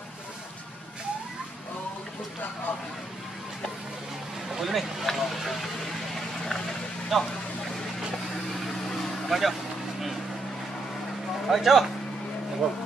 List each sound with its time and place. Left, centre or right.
4.5 s a sound: centre
5.0 s speech: centre
6.1 s vehicle: centre
7.1 s speech: centre
8.5 s a sound: centre
9.3 s vehicle: centre
11.4 s speech: centre